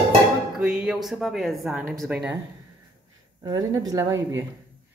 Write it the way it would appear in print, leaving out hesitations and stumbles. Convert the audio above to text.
जेबो गैयियावसो बाबाया जानो बिबायना, ओरैनो बिलाबायो बियो।